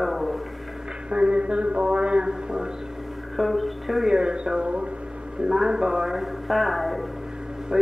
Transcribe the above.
Old. When the little boy was close to 2 years old, and my boy 5, we